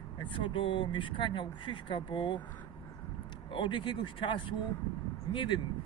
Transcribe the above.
Co do mieszkania u Krzyśka, bo od jakiegoś czasu, nie wiem.